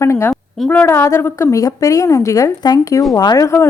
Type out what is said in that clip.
பண்ணுங்கள். உங்களோட ஆதரவுக்கு மிகப்பெரிய நன்றிகள். Thank you. வாழ்க.